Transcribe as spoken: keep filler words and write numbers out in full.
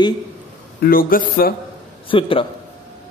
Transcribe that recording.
લોગસ્સ સૂત્ર.